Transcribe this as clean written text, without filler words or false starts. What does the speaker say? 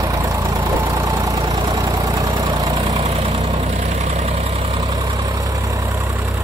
(no speech)